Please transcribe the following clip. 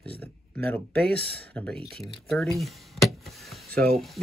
This is the metal base, number 1830. So